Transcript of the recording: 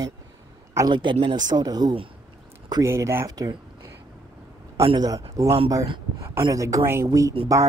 I looked at Minnesota, who created after, under the lumber, under the grain, wheat, and barley.